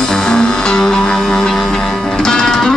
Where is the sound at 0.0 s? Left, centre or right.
Centre.